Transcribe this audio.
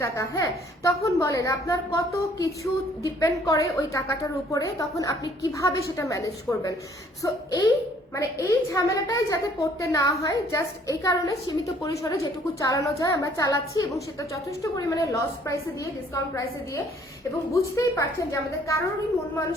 টাকা, হ্যাঁ, তখন বলেন আপনার কত কিছু ডিপেন্ড করে ওই টাকাটার উপরে, তখন আপনি কিভাবে সেটা ম্যানেজ করবেন? সো এই ঝামেলাটাই যাতে পড়তে না হয়, জাস্ট এই কারণে সীমিত পরিসরে যেটুকু চালানো যায় আমরা চালাচ্ছি, এবং সেটা যথেষ্ট পরিমাণে লস প্রাইসে দিয়ে, ডিসকাউন্ট প্রাইসে দিয়ে। এবং বুঝতেই পারছেন যে আমাদের কারোরই মন মানুষ।